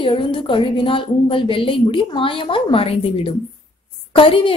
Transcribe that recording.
எழுந்து கழுவினால் உங்கள் வெள்ளை முடி மாயமாய் மறைந்துவிடும்.